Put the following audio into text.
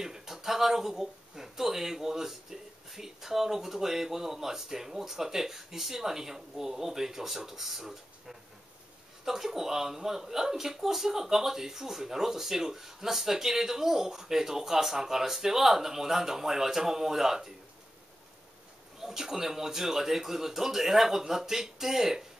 タガログ語と英語の辞典、タガログと英語のまあ辞典を使って、にしてまあ日本語を勉強しようとすると。だから結構まあ、ある意味結婚してから頑張って夫婦になろうとしてる話だけれども、お母さんからしてはもうなんだお前は邪魔者だっていう。もう結構ね、もう銃が出てくるのどんどん偉いことになっていって。